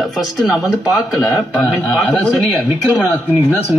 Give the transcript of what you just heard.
First நான் வந்து பார்க்கல. அதான் சொன்னீங்க, விக்ரம தான்.